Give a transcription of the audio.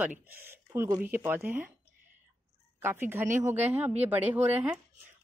फूल गोभी के पौधे हैं, काफ़ी घने हो गए हैं, अब ये बड़े हो रहे हैं।